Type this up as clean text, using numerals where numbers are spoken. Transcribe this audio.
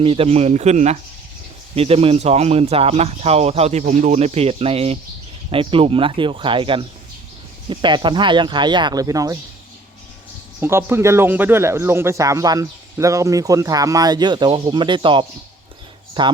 มีแต่หมื่นขึ้นนะ มีแต่12,000 13,000นะ เท่าที่ผมดูในเพจในกลุ่มนะที่เขาขายกัน นี่8,500ยังขายยากเลยพี่น้องเอ้ย ผมก็เพิ่งจะลงไปด้วยแหละ ลงไป3 วัน แล้วก็มีคนถามมาเยอะแต่ว่าผมไม่ได้ตอบ ถาม